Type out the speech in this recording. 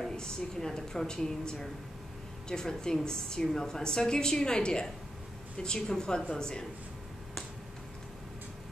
So you can add the proteins or different things to your meal plan. So it gives you an idea that you can plug those in.